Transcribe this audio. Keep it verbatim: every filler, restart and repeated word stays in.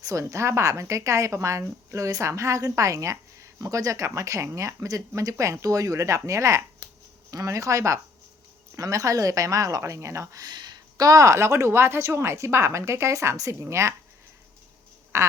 ส่วนถ้าบาทมันใกล้ๆประมาณเลย สามสิบห้า ขึ้นไปอย่างเงี้ย มันก็จะกลับมาแข็งเงี้ย มันจะมันจะแกว่งตัวอยู่ระดับนี้แหละ มันไม่ค่อยแบบ มันไม่ค่อยเลยไปมากหรอกอะไรเงี้ยเนาะ ก็เราก็ดูว่าถ้าช่วงไหนที่บาทมันใกล้ๆ สามสิบ อย่างเงี้ย